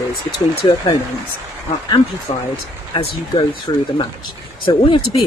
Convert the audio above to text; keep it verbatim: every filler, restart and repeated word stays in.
Between two opponents are amplified as you go through the match. So all you have to be